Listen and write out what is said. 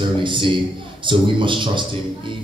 See, so we must trust him.